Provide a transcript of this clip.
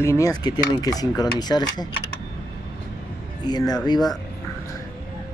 Líneas que tienen que sincronizarse y en arriba.